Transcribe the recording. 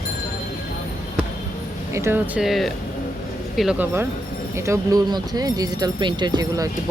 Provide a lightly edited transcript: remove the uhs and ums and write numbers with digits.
এটা হচ্ছে pillow cover, এটাও ব্লুর মধ্যে ডিজিটাল প্রিন্টের যেগুলো আর কি।